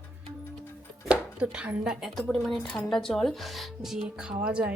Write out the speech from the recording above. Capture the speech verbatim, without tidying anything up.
তো ঠান্ডা, এত পরিমাণে ঠান্ডা জল যে খাওয়া যায়।